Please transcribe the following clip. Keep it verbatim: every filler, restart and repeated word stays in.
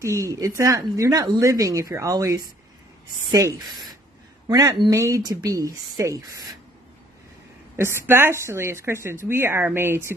It's not, you're not living if you're always safe. We're not made to be safe. Especially as Christians, we are made to